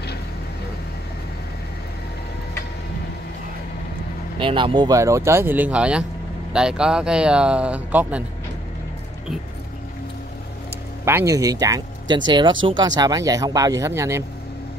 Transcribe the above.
Anh em nào mua về độ chế thì liên hệ nhé. Đây có cái cốt này. Bán như hiện trạng, trên xe rớt xuống có sao bán vậy, không bao gì hết nha anh em.